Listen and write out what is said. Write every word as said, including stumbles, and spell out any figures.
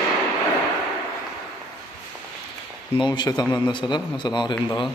Nov ishlataman desalar, masalan, arendaga.